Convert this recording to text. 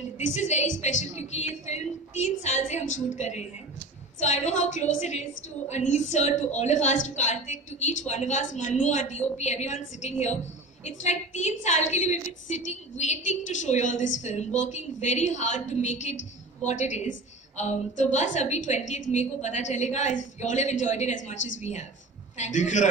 This is very special क्योंकि ये film 3 साल से हम shoot कर रहे हैं. So I know how close it is to Anees sir, to all of us, to Karthik, to each one of us, Manu, our DOP, everyone sitting here. It's like 3 साल के लिए we've been sitting, waiting to show you all this film, working very hard to make it what it is. तो बस अभी 20th मई को पता चलेगा if you all have enjoyed it as much as we have. Thank you. दिख रहा।